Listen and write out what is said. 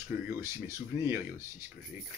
Il y a aussi mes souvenirs, il y a aussi ce que j'ai écrit.